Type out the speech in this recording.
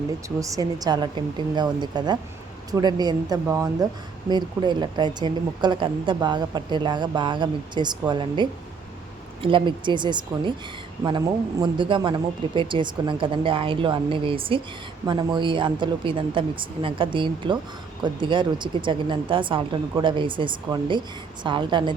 చూస్తేనే చాలా టెంప్టింగ్గా ఉంది కదా. చూడండి ఎంత బాగుందో. మీరు కూడా ఇలా ట్రై చేయండి. ముక్కలకు అంతా బాగా పట్టేలాగా బాగా మిక్స్ చేసుకోవాలండి. ఇలా మిక్స్ చేసేసుకొని మనము ముందుగా ప్రిపేర్ చేసుకున్నాం కదండి, ఆయిల్లో అన్నీ వేసి మనము ఈ అంతలోపు ఇదంతా మిక్స్ అయినాక దీంట్లో కొద్దిగా రుచికి తగినంత సాల్ట్ను కూడా వేసేసుకోండి. సాల్ట్ అనేది.